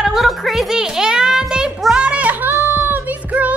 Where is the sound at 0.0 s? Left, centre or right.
Centre.